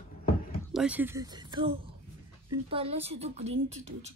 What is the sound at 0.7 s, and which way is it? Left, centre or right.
A woman's voice, centre.